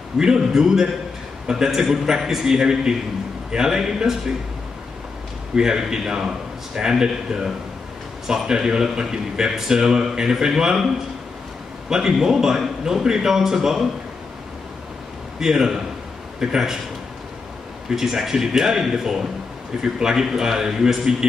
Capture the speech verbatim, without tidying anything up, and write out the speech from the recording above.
We don't do that, but that's a good practice. We have it in airline industry. We have it in our standard uh, software development in the web server kind of environment. But in mobile, nobody talks about the error line, the crash code, which is actually there in the phone. If you plug it to a U S B.